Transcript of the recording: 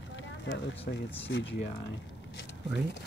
That looks like it's CGI. Right?